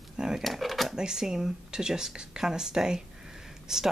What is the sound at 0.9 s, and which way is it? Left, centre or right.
Speech, centre.